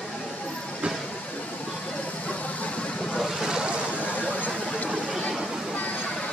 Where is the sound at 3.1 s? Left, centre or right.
Centre.